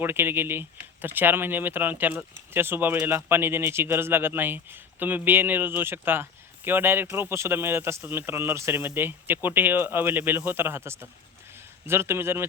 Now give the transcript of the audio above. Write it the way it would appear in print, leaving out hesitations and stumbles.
लागवड केली गेली तर 4 महिने मित्रांनो त्याला त्या सुबाबळीला पाणी देण्याची गरज लागत नाही. तुम्ही बियाणे रुजवू शकता किंवा डायरेक्ट रोपंसुद्धा मिळत असतात मित्रांनो नर्सरीमध्ये, ते कुठेही अवेलेबल होत राहत असतात. जर तुम्ही.